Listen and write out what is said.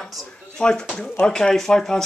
Five, okay, £5.